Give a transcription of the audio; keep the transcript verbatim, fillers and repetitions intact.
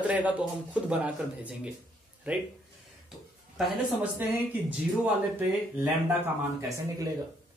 रहेगा तो हम खुद बनाकर भेजेंगे, राइट। तो पहले समझते हैं कि जीरो वाले पे लैम्डा का मान कैसे निकलेगा।